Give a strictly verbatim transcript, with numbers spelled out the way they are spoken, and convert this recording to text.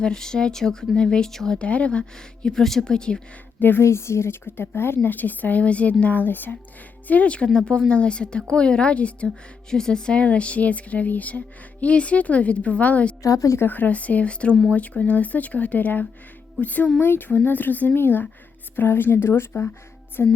Вершечок найвищого дерева і прошепотів: "Дивись, зірочко, тепер наші сяйво з'єдналися". Зірочка наповнилася такою радістю, що засяяла ще яскравіше. Її світло відбивалось в крапельках роси, в струмочку, на листочках дерев. У цю мить вона зрозуміла: справжня дружба — це не